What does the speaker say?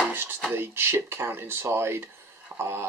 Boost the chip count inside.